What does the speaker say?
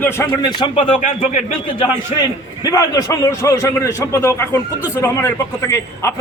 সাংগঠনিক সম্পাদক অ্যাডভোকেট বিলকিস জাহান শিরিন, বিভাগীয় সহ সাংগঠনিক সম্পাদক এখন কুদ্দুসুর রহমানের পক্ষ থেকে।